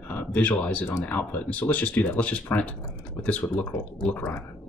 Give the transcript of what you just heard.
visualize it on the output. And so let's just do that. Let's just print what this would look like.